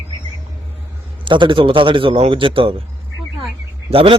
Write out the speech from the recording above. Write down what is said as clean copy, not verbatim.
তাড়াতাড়ি চলো, তাড়াতাড়ি চলো, আমাকে যেতে হবে। কোথায়? যাবে না?